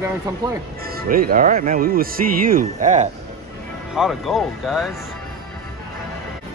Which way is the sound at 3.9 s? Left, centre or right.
Centre.